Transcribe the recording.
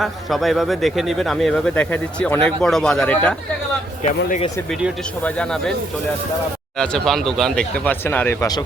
সবাই এভাবে দেখে নেবেন, আমি এভাবে দেখা দিচ্ছি। অনেক বড় বাজার এটা। কেমন লেগেছে ভিডিওটি সবাই জানাবেন। চলে আসলাম আছে পান দোকান দেখতে পাচ্ছেন, আর এই পাশে।